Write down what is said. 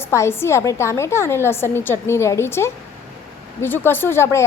Spicy આપણે ટામેટાં અને લસણની ચટણી રેડી છે. બીજું કશું જ આપણે.